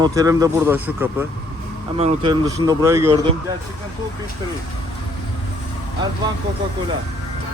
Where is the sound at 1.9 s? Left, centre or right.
Centre.